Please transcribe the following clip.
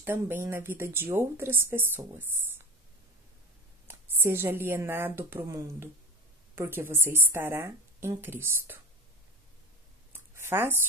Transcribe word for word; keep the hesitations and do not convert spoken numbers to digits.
Também na vida de outras pessoas. Seja alienado para o mundo, porque você estará em Cristo. Fácil?